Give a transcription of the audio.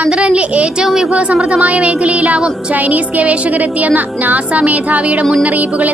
ചന്ദ്രനിലെ ഏറ്റവും വിഭവസമൃദ്ധമായ മേഖലയിലാവും Chinese ഗവേഷകരെത്തിയെന്ന NASA മേധാവിയുടെ മുന്നറിയിപ്പുകളെ